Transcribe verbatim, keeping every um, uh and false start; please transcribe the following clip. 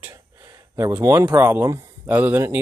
There was one problem, other than it needed.